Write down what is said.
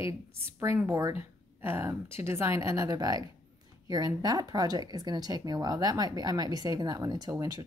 A springboard to design another bag here, and that project is going to take me a while. That might be, I might be saving that one until winter.